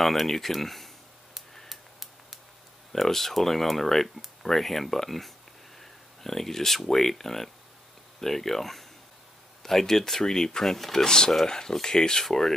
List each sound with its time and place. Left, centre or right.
0.0 s speech: centre
1.5 s a sound: centre
2.9 s speech: centre
11.1 s speech: centre